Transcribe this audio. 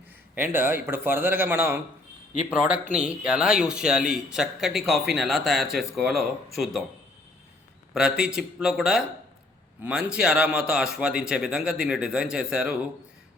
And ఇప్పుడు ఫర్దర్గా మనం ఈ ప్రోడక్ట్ని ఎలా యూజ్ చేయాలి, చక్కటి కాఫీని ఎలా తయారు చేసుకోవాలో చూద్దాం. ప్రతి చిప్లో కూడా మంచి అరామాతో ఆస్వాదించే విధంగా దీన్ని డిజైన్ చేశారు.